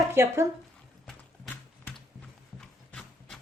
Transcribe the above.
Yapın.